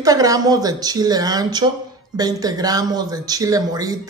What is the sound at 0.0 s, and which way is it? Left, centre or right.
Speech, centre.